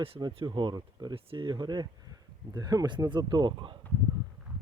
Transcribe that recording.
На цю гору. Тепер з цієї гори дивимось на затоку.